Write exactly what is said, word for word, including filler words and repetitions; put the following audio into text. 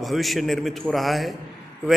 भविष्य निर्मित हो रहा है।